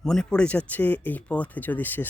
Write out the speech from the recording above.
মনে পড়ে যাচ্ছে এই পথ যদি শেষ।